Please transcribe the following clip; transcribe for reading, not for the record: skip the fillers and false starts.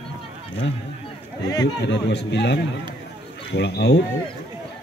Ya, itu ada 29 bola out.